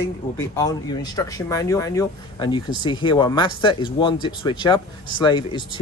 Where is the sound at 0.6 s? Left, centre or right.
Centre.